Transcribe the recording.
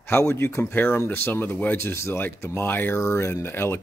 How would you compare them to some of the wedges like the Meyer and